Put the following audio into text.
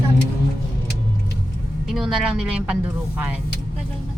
Inuna lang nila yung pandurukan. Tagal na.